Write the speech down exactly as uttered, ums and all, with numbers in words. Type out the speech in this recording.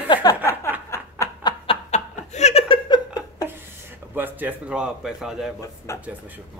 बस चेस में थोड़ा पैसा आ जाए, बस मैं चेस में शिफ्ट।